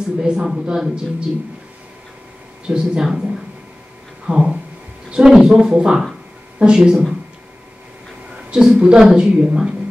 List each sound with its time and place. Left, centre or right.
0.0 s speech: centre
2.6 s speech: centre
4.3 s speech: centre
8.5 s speech: centre